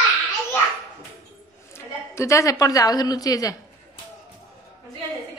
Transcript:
ତୁ ଯା ସେପଟେ ଯାଉଥିଲୁ, ଲୁଚି ଯା।